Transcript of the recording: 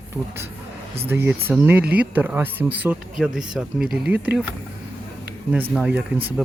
Тут, здається, не літр, а 750 мл. Не знаю, як він себе.